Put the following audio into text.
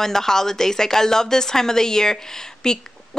In the holidays. Like, I love this time of the year.